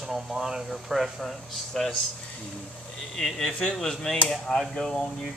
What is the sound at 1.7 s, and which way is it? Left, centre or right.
Speech, centre.